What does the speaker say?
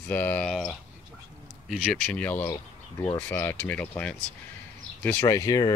The Egyptian yellow dwarf tomato plants. This right here.